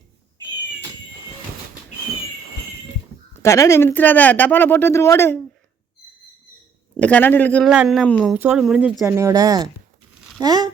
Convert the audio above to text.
கண்ணாடி மிதிச்சிடாத, டப்பாவில் போட்டு வந்துரு, ஓடு. இந்த கண்ணாடிகளுக்கெல்லாம் என்ன சோழி முடிஞ்சிருச்சு அன்னையோட. ஆ?